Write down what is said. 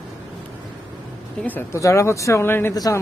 ঠিক আছে? তো যারা হচ্ছে অনলাইনে নিতে চান।